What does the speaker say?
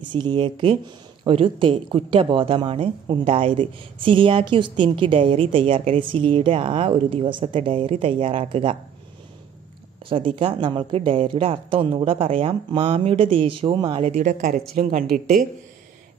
സിലിയക്ക് ഒരു കുറ്റബോധമാണ് ഉണ്ടായത്. സിലിയാക്കി ഉസ്തിൻക്ക് ഡയറി തയ്യാറാക്കുക. സിലിയയുടെ ആ ഒരു ദിവസത്തെ ഡയറി തയ്യാറാക്കുക. ശ്രദ്ധിക്കുക, നമ്മൾക്ക് ഡയറിയുടെ അർത്ഥം ഒന്നുകൂടെ പറയാം. മാമിയുടെ ദേഷ്യവും മാലതിയുടെ കരച്ചിലും കണ്ടിട്ട്